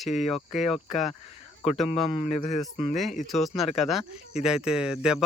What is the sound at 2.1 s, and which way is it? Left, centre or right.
Speech, left.